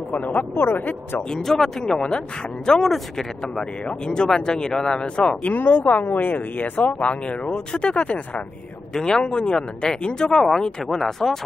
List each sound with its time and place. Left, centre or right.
0.3 s speech: left
1.3 s speech: centre
2.9 s speech: centre
3.8 s speech: centre
5.5 s speech: left
8.9 s speech: centre
10.3 s speech: centre